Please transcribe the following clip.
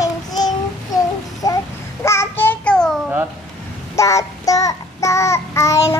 Nggak gitu. Dot. Dot, dot, dot.